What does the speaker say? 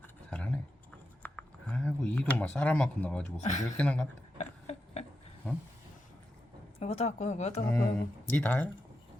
잘하네. 아이고, 이도 막 쌀알만큼 나가지고 가지럽게 난갑다. 이것도 갖고 놀고 이것도 갖고 놀고. 니 다 해라.